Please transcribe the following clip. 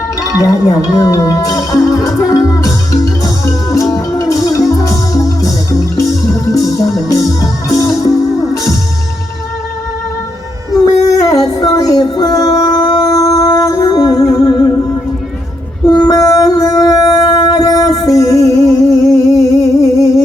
ยะอย่างอยู่ เจ้า จริงเหรอจ๊ะพี่ก็คิดถึงเจ้าเหมือนกัน แม่สร้อยฟ้า มา ราศี